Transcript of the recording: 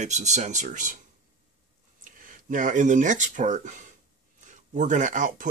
Types of sensors. Now in the next part, we're going to output